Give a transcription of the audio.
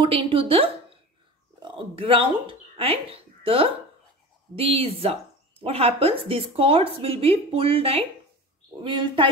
Put into the ground, and these what happens, these cords will be pulled and will tie.